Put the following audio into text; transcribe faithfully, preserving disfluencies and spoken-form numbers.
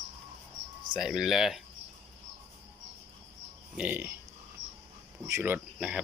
ใส่ไปเลย นี่ ผงชูรสนะครับ